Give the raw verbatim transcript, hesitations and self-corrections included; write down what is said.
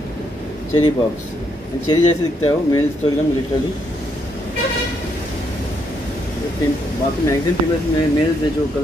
Cherry box, cherry जैसे दिखता है वो मेल्स तो एकदम लिटरली। बाकी मैक्सिमम फीमेल्स में मेल्स है जो।